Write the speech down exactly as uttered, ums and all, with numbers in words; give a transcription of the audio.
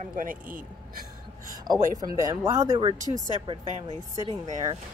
I'm gonna eat away from them while there were two separate families sitting there.